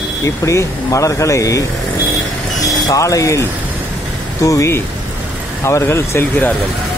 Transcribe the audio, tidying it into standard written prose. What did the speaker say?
இப்படி மலர்களை சாலையில் தூவி அவர்கள் செல்கிறார்கள்.